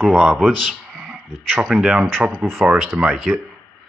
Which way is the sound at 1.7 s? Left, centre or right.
Centre.